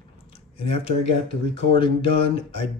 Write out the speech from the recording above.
And after I got the recording done, I